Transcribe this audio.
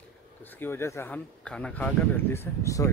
तो उसकी वजह से हम खाना खा कर जल्दी से सोए।